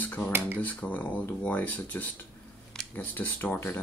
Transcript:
This cover and this cover, all the voice, it just gets distorted.